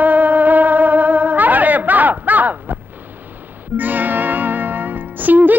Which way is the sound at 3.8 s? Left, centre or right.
Right.